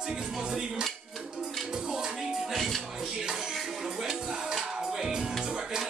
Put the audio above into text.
Tickets wasn't even cost me. Now you starting getting on the West Side Highway. So recognize.